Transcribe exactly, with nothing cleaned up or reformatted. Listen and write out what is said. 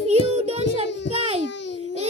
You don't subscribe.